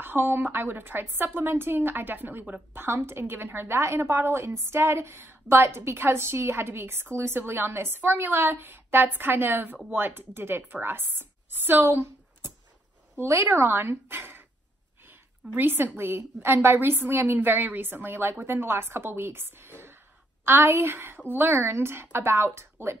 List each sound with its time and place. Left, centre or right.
0.0 s a woman's voice: right